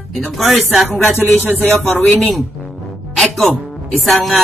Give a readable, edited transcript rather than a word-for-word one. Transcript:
And of course, congratulations sa iyo for winning Echo, isang